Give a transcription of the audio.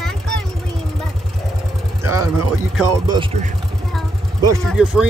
I don't know what you call Buster. No. Buster, your friend?